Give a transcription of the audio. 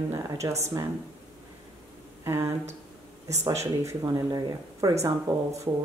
Adjustment, and especially if you want to layer. For example, for